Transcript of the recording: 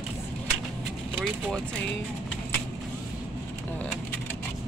314.